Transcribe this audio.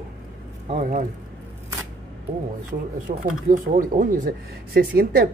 A ver, a ver. Oh, eso rompió sólido. Oye, se siente.